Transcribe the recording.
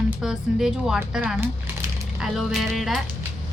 1% വാട്ടറാണ് അലോവേറയുടെ.